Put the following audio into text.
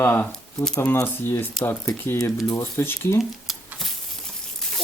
Да, тут у нас есть так, такие блесточки.